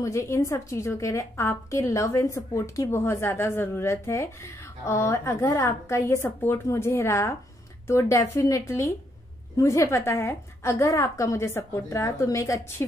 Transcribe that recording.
मुझे इन सब चीज़ों के लिए आपके love and support की बहुत ज़्यादा ज़रूरत है। और अगर आपका ये सपोर्ट मुझे रहा तो डेफिनेटली मुझे पता है, अगर आपका मुझे सपोर्ट रहा तो मैं एक अच्छी।